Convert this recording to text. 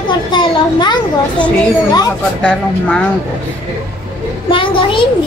Cortar los mangos. Sí, fuimos a cortar los mangos. Mangos indios.